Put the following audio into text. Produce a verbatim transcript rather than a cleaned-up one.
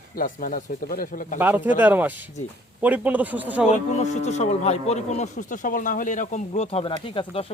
Plus minus হতে পারে আসলে। বারো থেকে তেরো মাস। জি। পরিপূর্ণ তো সুস্থ সবল। পরিপূর্ণ সুস্থ সবল ভাই, পরিপূর্ণ সুস্থ সবল না হলে এরকম গ্রোথ হবে না, ঠিক আছে দর্শক।